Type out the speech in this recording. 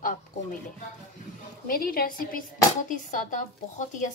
आपको मिले। मेरी रेसिपीज बहुत ही सादा, बहुत ही।